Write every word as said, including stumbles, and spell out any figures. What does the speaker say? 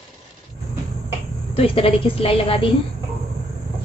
तो इस तरह देखिए सिलाई लगा दी है।